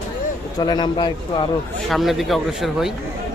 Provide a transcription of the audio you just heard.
চলেন আমরা একটু আরো সামনের দিকে অগ্রসর হই।